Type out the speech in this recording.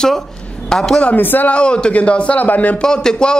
Après bamisala oyo tokenda kosala ba n'importe quoi.